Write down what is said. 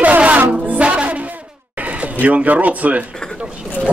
Вам за победу! Ивангородцы.